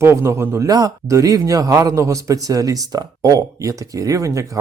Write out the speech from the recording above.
повного нуля до рівня гарного спеціаліста. О, є такий рівень, як